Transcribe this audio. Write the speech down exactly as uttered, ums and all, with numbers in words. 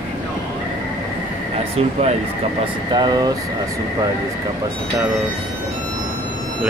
Azul para discapacitados, azul para discapacitados. La